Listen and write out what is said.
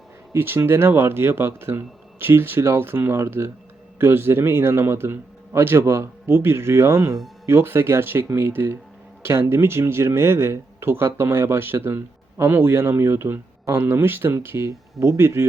İçinde ne var diye baktım. Çil çil altın vardı. Gözlerime inanamadım. Acaba bu bir rüya mı yoksa gerçek miydi? Kendimi cimcirmeye ve tokatlamaya başladım. Ama uyanamıyordum. Anlamıştım ki bu bir rüya.